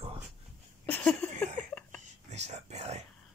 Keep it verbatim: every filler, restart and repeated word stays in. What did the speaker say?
What's up, Billy? What's up, Billy?